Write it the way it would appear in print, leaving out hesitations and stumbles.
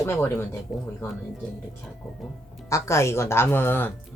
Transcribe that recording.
꼬매버리면 되고, 이거는 이제 이렇게 할 거고. 아까 이거 남은